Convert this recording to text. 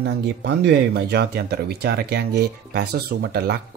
පන්දු යැවීමයි ජාත්‍යන්තර විචාරකයන්ගේ පැසසුමට ලක්.